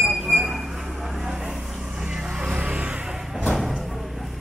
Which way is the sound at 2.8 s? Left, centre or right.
Right.